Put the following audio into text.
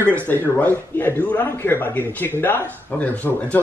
You're gonna stay here, right? Yeah, dude, I don't care about getting chicken dies. Okay, so until